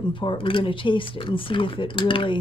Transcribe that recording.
Part, we're going to taste it and see if it really